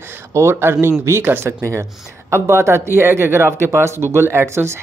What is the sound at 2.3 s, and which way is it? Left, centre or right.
Speech, right.